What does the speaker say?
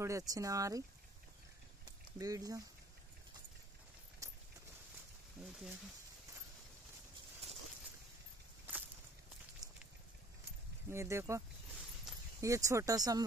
थोड़ी अच्छी ना आ रही वीडियो। ये देखो, ये छोटा सा।